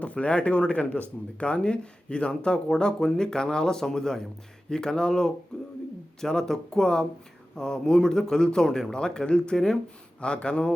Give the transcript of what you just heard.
ఫ్లాట్గా ఉన్నట్టు కనిపిస్తుంది. కానీ ఇదంతా కూడా కొన్ని కణాల సముదాయం. ఈ కణాలు చాలా తక్కువ మూవ్మెంట్తో కదులుతూ ఉంటాయి అన్నమాట. అలా కదిలితేనే ఆ కణం.